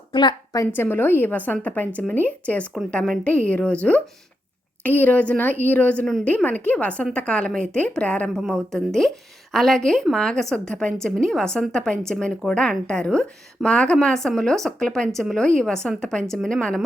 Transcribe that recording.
శుక్ల పంచమిలో ఈ వసంత పంచమిని చేసుకుంటామంటే ఈ రోజు నుండి మనకి వసంతకాలం అయితే ప్రారంభమవుతుంది. అలాగే మాఘశుద్ధ పంచమిని వసంత పంచమి అని కూడా అంటారు. మాఘమాసములో శుక్ల పంచమిలో ఈ వసంత పంచమిని మనము